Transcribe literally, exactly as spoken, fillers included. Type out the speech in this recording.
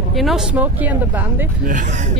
You know Smokey and the Bandit? Yeah.